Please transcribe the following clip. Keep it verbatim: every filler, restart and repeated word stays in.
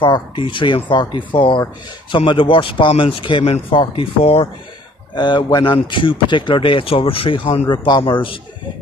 forty-three and forty-four. Some of the worst bombings came in forty-four, uh, when on two particular dates over three hundred bombers.